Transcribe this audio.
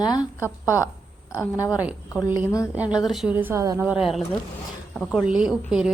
കപ്പ അങ്ങനെ പറയും. കൊള്ളിന്ന് ഞങ്ങൾ തൃശ്ശൂർ സാധാരണ പറയാറുള്ളത്. അപ്പോൾ കൊള്ളി ഉപ്പേരി.